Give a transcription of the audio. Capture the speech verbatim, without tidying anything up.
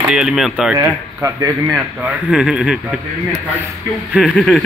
Cadeia alimentar aqui. É, cadeia alimentar. Cadeia alimentar de teu.